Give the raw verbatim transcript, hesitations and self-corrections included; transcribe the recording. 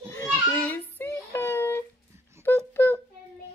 We see her. Boop, boop.